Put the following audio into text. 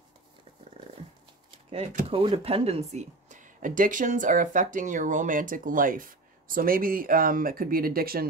Okay, codependency. Addictions are affecting your romantic life. So maybe it could be an addiction.